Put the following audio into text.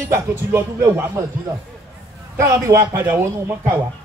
Nígbà tó ti lọ ọdún 10 Mọ̀dínà, táwọn bí wàá padà wọnú Mọ́kà wá.